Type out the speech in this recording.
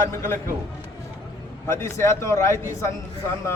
కార్మికులకు 10% రాయితీ.